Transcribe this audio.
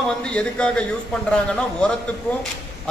வந்து எதுக்காக யூஸ் பண்றாங்கன்னா உரத்துக்கும்.